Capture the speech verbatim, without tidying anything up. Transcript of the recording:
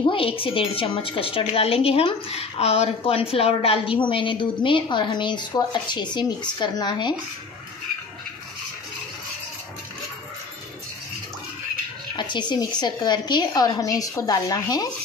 हूँ। एक से डेढ़ चम्मच कस्टर्ड डालेंगे हम और कॉर्नफ्लावर डाल दी हूँ मैंने दूध में और हमें इसको अच्छे से मिक्स करना है। अच्छे से मिक्स करके और हमें इसको डालना है।